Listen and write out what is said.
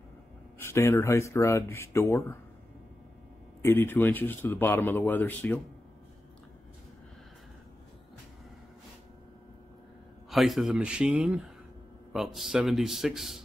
Standard height garage door, 82 inches to the bottom of the Weatherseal. Height of the machine, about 76.